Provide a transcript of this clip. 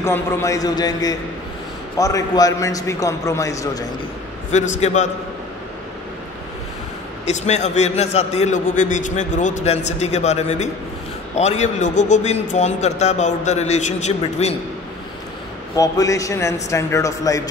Compromise हो जाएंगे और रिक्वायरमेंट्स भी कॉम्प्रोमाइज़ हो जाएंगी। फिर उसके बाद इसमें अवेयरनेस आती है लोगों के बीच में ग्रोथ डेंसिटी के बारे में भी, और ये लोगों को भी इन्फॉर्म करता है about the relationship between population and standard of life।